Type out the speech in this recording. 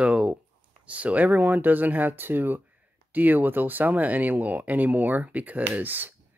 So everyone doesn't have to deal with Osama anymore because